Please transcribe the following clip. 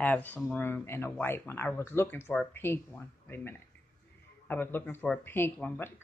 Have some room and a white one. I was looking for a pink one. Wait a minute. I was looking for a pink one, but I